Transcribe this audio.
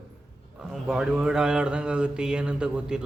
Body ಒಳಗಡೆ ಅಲ್ಲಾಡ್ದಂಗೆ ಆಗುತ್ತೆ, ಏನಂತ ಗೊತ್ತಿಲ್ಲ.